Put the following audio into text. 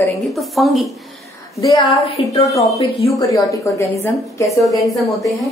करेंगे तो fungi, they are heterotrophic eukaryotic organism. कैसे ऑर्गेनिज्म होते हैं?